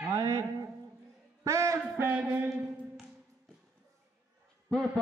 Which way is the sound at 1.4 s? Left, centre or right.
Right.